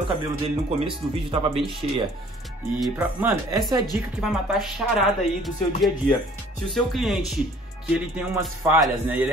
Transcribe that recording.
O cabelo dele no começo do vídeo tava bem cheia. E, mano, essa é a dica que vai matar a charada aí do seu dia a dia. Se o seu cliente, que ele tem umas falhas, né? Ele